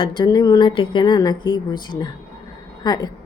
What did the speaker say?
তার জন্যই মনে হয় টেকে না, নাকি বুঝি না। আর।